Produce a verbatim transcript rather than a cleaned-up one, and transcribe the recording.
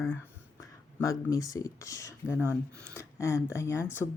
Mag-message. Ganon. And ayan, so.